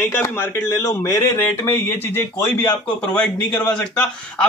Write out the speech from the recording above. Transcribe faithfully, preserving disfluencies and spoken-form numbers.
का भी मार्केट ले लो, मेरे रेट में ये चीजें कोई भी आपको प्रोवाइड नहीं करवा सकता। आप।